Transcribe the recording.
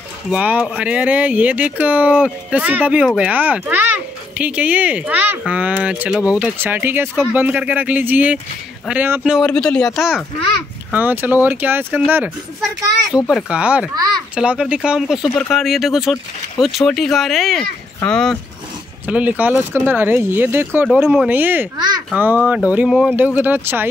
वाह, अरे अरे ये देखो तो सीधा भी हो गया। हाँ। ठीक है ये। हाँ। हाँ चलो बहुत अच्छा। ठीक है, इसको बंद करके रख लीजिए। अरे आपने और भी तो लिया था। हाँ। हाँ चलो, और क्या है इसके अंदर? Super car. Super car. हाँ। चला कर दिखाओ हमको सुपर कार। ये देखो बहुत छोटी कार है। हाँ चलो निकालो इसके अंदर। अरे ये देखो डोरेमोन है ये। हाँ। हाँ डोरेमोन देखो कितना अच्छा है।